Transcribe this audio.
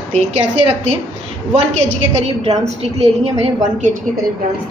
हैं। कैसे रखते हैं? 1 kg के करीब ड्रम स्टिक ले ली है मैंने, 1 kg के करीब ड्रम।